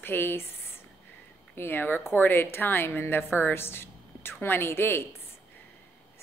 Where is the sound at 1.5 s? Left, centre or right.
Left.